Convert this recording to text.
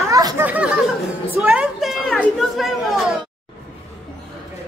¡Suerte! ¡Ahí nos vemos!